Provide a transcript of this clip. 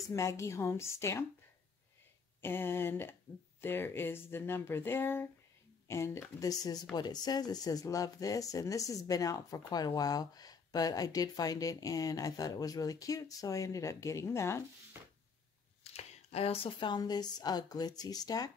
Maggie Holmes stamp, and there is the number there, and this is what it says. It says love this, and this has been out for quite a while, but I did find it and I thought it was really cute, so I ended up getting that. I also found this Glitzi stack.